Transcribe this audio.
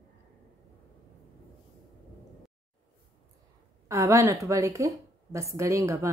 Abaana tubaleke basigale nga baana.